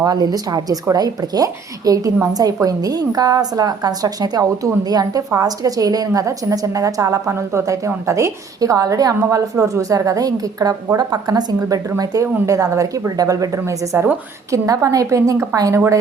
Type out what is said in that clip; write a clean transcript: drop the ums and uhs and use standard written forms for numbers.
వాళ్ళ ఇల్లు స్టార్ట్ చేసి కూడా ఇప్పటికే 18 మంత్స్ అయిపోయింది. ఇంకా అసలు కన్స్ట్రక్షన్ అయితే అవుతూ ఉంది. అంటే ఫాస్ట్గా చేయలేను కదా, చిన్న చిన్నగా చాలా పనులతో అయితే ఉంటుంది. ఇక ఆల్రెడీ అమ్మ వాళ్ళ ఫ్లోర్ చూసారు కదా, ఇంక ఇక్కడ కూడా పక్కన సింగిల్ బెడ్రూమ్ అయితే ఉండేది అంతవరకు, ఇప్పుడు డబల్ బెడ్రూమ్ వేసేసారు. కింద పని అయిపోయింది, ఇంకా పైన కూడా.